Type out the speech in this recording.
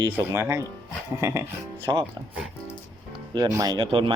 ส่งมาให้ ชอบ เพื่อนใหม่ก็ทนมา